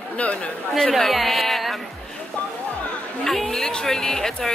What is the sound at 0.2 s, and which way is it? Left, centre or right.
Speech, centre.